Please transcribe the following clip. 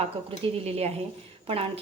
पाककृती दिलेली आहे, पण आणखी.